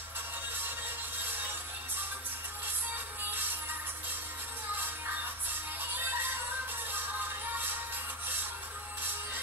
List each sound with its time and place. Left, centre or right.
5.5 s music: right